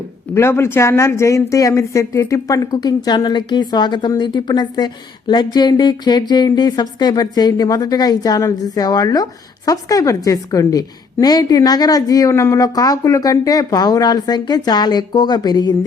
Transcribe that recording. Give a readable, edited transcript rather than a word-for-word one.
Global channel Jayanthi Amirisetti tip and cooking ఛానల్కి స్వాగతం. ఈ టిప్ నచ్చితే లైక్ చేయండి, షేర్ చేయండి, సబ్స్క్రైబర్ చేయండి. మొదటగా ఈ ఛానల్ చూసేవాళ్ళు సబ్స్క్రైబర్ చేసుకోండి. నేటి నగర జీవనంలో కాకుల కంటే పావురాల సంఖ్య చాలా ఎక్కువగా పెరిగింది.